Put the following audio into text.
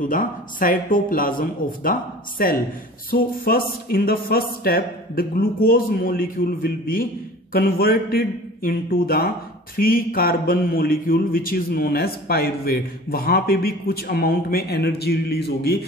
The cytoplasm of the cell. So first, in the first step, the glucose molecule will be converted into the 3 carbon molecule which is known as pyruvate. वहां पे भी कुछ amount में energy release होगी।